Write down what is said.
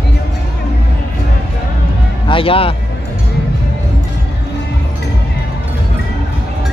Allá.